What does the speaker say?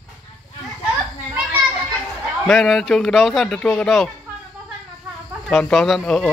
មែនជូនកដោសិនទទួលកដោថនតសិន។ អូ។